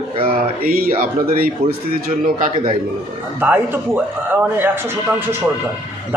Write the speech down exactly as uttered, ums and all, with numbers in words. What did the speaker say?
আহ, এই আপনাদের এই পরিস্থিতির জন্য কাকে দায়ী মনে করেন? দায়ী তো পু- মানে একশো শতাংশ সরকার।